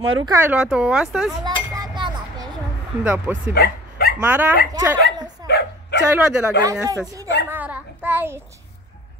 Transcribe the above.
Măruca, ai luat ouă astăzi? Ai lăsat cana pe jos. Da, posibil. Mara, ce ai luat de la găini astăzi? Mara, stai aici.